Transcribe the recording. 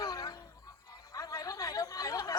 ถ่ายรูปหน่อยถ่ายรูป